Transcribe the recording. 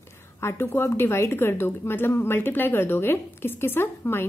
R2 को आप divide कर दोगे, मतलब मल्टीप्लाई कर दोगे किसके साथ?